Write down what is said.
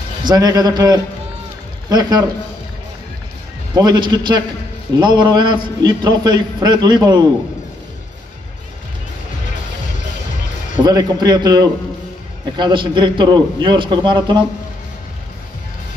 Za njega, dakle, pehar, pobednički ček, lavorov venac i trofej Fred Lebow. Po velikom prijatelju, nekadašnjem direktoru Njujorškog maratona.